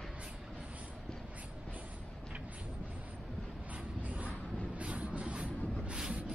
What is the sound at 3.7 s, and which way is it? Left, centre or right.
Vehicle, right.